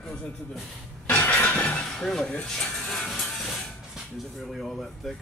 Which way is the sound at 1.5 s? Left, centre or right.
Left.